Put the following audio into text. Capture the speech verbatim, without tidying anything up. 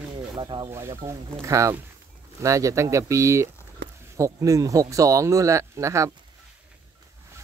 ราคาวัวจะพุ่งขึ้น ครับ น่าจะตั้งแต่ปี หกหนึ่ง หกสองนู่นแหละนะครับ